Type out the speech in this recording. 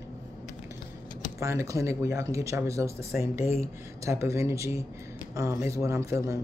Find a clinic where y'all can get y'all results the same day type of energy is what I'm feeling.